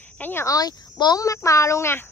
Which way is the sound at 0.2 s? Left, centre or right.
Left.